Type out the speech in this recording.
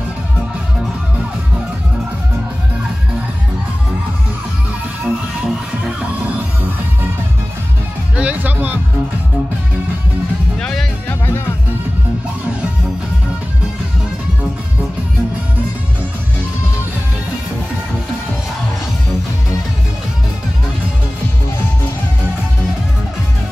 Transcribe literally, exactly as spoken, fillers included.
有影相嗎？有影有拍照嗎？